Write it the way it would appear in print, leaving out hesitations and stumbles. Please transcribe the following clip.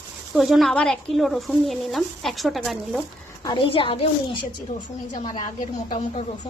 তো ওই জন্য আবার 1 কিলো রসুন নিয়ে নিলাম, 100 টাকা নিল। আর এই যে আগেও নিয়ে এসেছি রসুন, এই যে আমার আগের মোটা মোটা রসুন।